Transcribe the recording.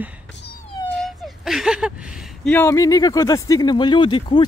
Jao, mi nikako da stignemo, ljudi, kući.